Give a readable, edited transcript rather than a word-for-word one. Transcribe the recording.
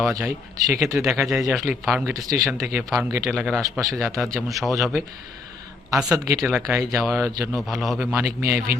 যায়। সেক্ষেত্রে দেখা যায় যে আসলে ফার্মগেট স্টেশন থেকে ফার্মগেট এলাকার আশপাশে যাতায়াত যেমন সহজ হবে, আসাদ গেট এলাকায় যাওয়ার জন্য ভালো হবে, মানিক মিয়া।